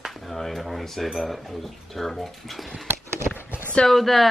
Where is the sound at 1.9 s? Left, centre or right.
Centre.